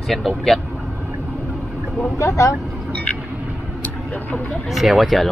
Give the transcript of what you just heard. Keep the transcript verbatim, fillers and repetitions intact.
Xe đụng chết. Không chết đâu. Không chết đâu. Xe quá trời luôn.